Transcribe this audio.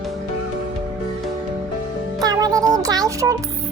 তো আমাদের এই ড্রাই ফ্রুটস।